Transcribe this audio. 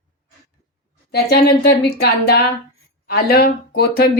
त्याच्यानंतर मी कांदा, आलं, कोथिंबीर.